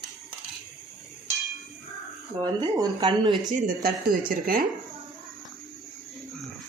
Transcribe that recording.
இப்போ வந்து ஒரு கண் வச்சு இந்த தட்டு வச்சுருக்கேன்.